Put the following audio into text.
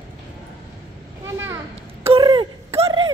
¡Corre! ¡Corre!